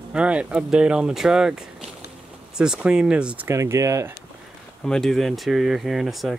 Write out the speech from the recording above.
All right, update on the truck. It's as clean as it's gonna get. I'm gonna do the interior here in a second.